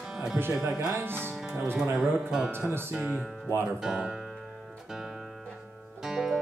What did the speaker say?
I appreciate that, guys. That was one I wrote called Tennessee Waterfall.